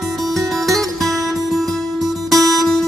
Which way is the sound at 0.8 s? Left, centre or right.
Centre.